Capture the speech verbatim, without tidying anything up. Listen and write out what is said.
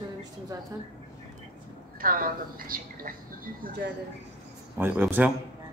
Söylemiştim zaten. Tamam, anladım. Teşekkürler. Rica ederim. 어, 여보세요?